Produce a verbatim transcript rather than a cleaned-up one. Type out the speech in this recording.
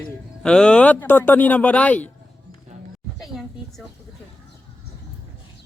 เออตัวตัวนี้นะบ่ได้ จะยังตีจบกูถึง